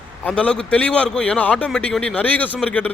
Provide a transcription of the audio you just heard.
அந்த அளவுக்கு தெளிவாக இருக்கும். ஏன்னா ஆட்டோமேட்டிக் வண்டி நிறைய கஸ்டமர் கேட்டு.